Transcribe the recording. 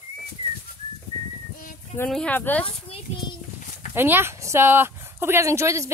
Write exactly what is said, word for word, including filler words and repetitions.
And then we have this. And yeah, so uh, hope you guys enjoyed this video.